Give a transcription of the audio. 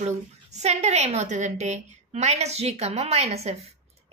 ఇప్పుడు సెంటర్ ఏమవుతుందంటే minus g comma minus f.